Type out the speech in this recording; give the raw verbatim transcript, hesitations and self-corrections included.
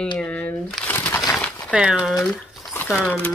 And found some.